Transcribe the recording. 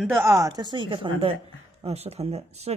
的啊，这是一个铜的，是铜的，是。